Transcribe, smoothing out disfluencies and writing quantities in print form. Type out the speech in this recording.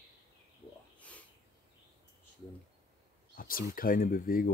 Boah. Schlimm. Absolut keine Bewegung.